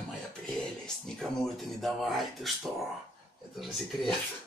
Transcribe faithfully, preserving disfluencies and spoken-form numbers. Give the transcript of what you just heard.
Моя прелесть, никому это не давай, ты что? Это же секрет.